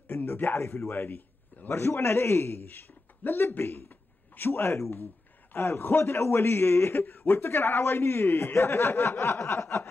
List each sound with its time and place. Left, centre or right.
0.1 s a man's voice: left
0.6 s a man's voice: left
2.9 s a sound: left
3.4 s a man's voice: left
9.4 s a man's voice: left